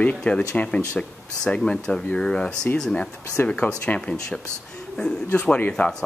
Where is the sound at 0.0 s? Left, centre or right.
Centre.